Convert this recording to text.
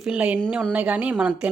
టిఫిన్లు అవన్నీ ఉన్నాయి కానీ మనం.